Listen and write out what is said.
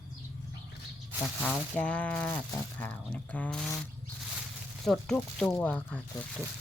ปลาขาวจ้า ปลาขาวนะคะ สดทุกตัวค่ะ สดทุก